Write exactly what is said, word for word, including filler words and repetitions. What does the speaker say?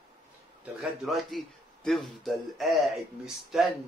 انت لغاية دلوقتي تفضل قاعد مستني.